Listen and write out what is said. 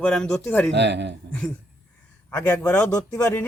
একবার আমি ধরতে পারিনি। হ্যাঁ হ্যাঁ হ্যাঁ। আগে একবারও ধরতে পারিনি।